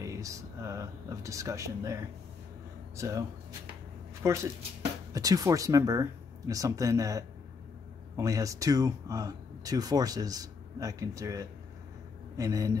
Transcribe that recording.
Of discussion there. So, of course, a two-force member is something that only has two forces acting through it. And then